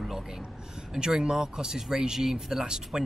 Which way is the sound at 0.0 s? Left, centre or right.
Centre.